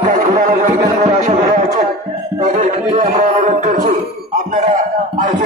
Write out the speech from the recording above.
ঘোরানো আশা করে আছেন, তাদেরকে আমরা অনুরোধ করছি আপনারা।